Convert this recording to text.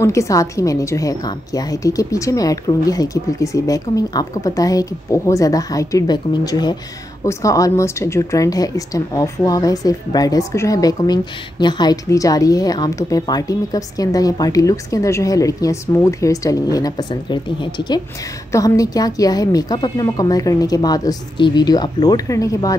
उनके साथ ही मैंने जो है काम किया है, ठीक है। पीछे मैं ऐड करूँगी हल्की फुल्की सी बैककॉम्बिंग। आपको पता है कि बहुत ज़्यादा हाइटेड बैककॉम्बिंग जो है उसका ऑलमोस्ट जो ट्रेंड है इस टाइम ऑफ हुआ हुआ है। सिर्फ ब्राइडल्स को जो है बैककॉम्बिंग या हाइट दी जा रही है। आमतौर पर पार्टी मेकअप्स के अंदर या पार्टी लुक्स के अंदर जो है लड़कियां smooth hair styling लेना पसंद करती हैं, ठीक है। तो हमने क्या किया है, मेकअप अपना मुकम्मल करने के बाद उसकी वीडियो अपलोड करने के बाद।